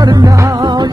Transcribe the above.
Now.